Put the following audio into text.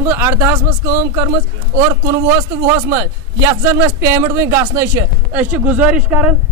18 منٛز کٲم کٔرمٕژ اور 19 تہٕ 20 منٛز، یتھ زن اَسہِ پیمنٹ وٕنہِ گژھنَے چھِ۔ أسۍ چھِ گُزٲرِش کران۔